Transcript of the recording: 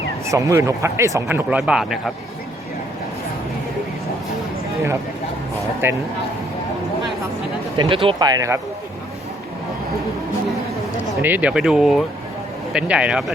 26,000เอ้ย2,600 บาทนะครับ นี่ครับ อ๋อ เต็นท์ เต็นท์ทั่วๆไปนะครับ อันนี้เดี๋ยวไปดู เต็นท์ใหญ่นะครับ